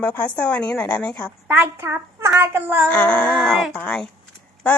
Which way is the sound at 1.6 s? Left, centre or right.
Right.